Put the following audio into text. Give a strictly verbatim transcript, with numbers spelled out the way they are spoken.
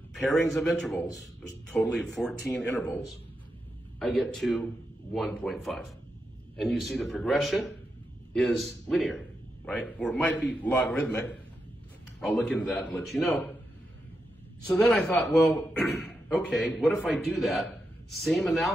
Pairings of intervals, there's totally fourteen intervals, I get to one point five. And you see the progression is linear, right? Or it might be logarithmic. I'll look into that and let you know. So then I thought, well, okay, what if I do that same analysis?